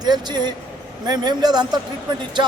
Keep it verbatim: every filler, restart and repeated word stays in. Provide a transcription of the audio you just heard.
తేల్చి మేమేం లేదు, అంత ట్రీట్మెంట్ ఇచ్చాము.